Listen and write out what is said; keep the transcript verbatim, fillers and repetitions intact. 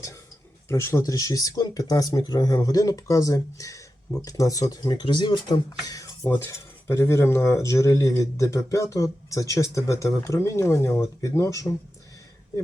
Пройшло тридцять шість секунд, п'ятнадцять мікрорентген в годину показує, бо п'ятнадцять сотих мікрозіверта. От, перевіримо на джерелі від Д П п'ять, це чисте бета-випромінювання, от, підношу. І